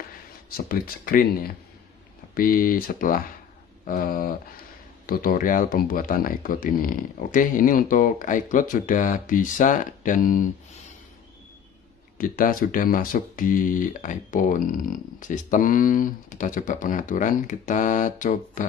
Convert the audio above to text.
split screen ya. Tapi setelah tutorial pembuatan iCloud ini. Oke, ini untuk iCloud sudah bisa dan kita sudah masuk di iPhone sistem. Kita coba pengaturan, kita coba.